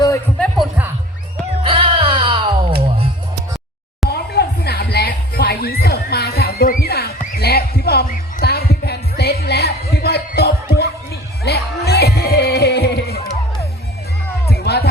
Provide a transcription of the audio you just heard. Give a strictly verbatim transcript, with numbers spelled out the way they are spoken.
โดยคุณแม่ปุ่นค่ะ อ้าว พร้อมลงสนามและฝ่ายหญิงเสิร์ฟมาค่ะโดยพี่นางและพี่บอมตามพี่แพมเซตและพี่บอยตบปวงนี่และนี่ ถือว่า